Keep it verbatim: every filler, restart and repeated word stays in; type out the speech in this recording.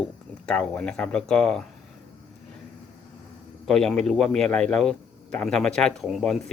เก่านะครับ แล้วก็ ก็ยังไม่รู้ว่ามีอะไรแล้วตามธรรมชาติของบอน